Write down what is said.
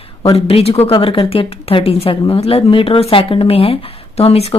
और ब्रिज को कवर करती है 13 सेकंड में, मतलब मीटर और सेकंड में है तो हम इसको।